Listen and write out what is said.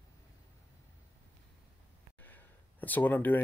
And so what I'm doing